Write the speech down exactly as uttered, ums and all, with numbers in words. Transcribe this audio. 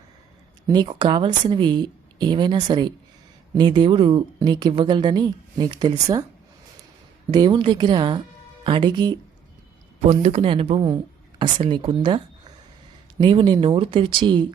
నీకు కావలసినవి ఏవైనా సరే నీ దేవుడు నీకు ఇవ్వగలడని నీకు తెలుసా? దేవుని దగ్గర అడిగి పొందుకునే అనుభవం అసలు నీకుందా? నీవు నీ నోరు తెరిచి.